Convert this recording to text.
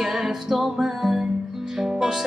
Σκέφτομαι πως.